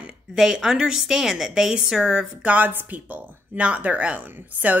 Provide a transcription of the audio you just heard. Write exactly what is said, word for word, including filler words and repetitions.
They understand that they serve God's people, not their own. So